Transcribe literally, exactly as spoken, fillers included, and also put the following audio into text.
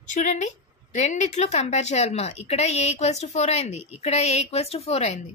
చూడండి, రెండిట్లో కంపేర్ చేయాలమ్మా. ఇక్కడ ఏ equals to four అయింది, ఇక్కడ ఏ equals to four అయింది.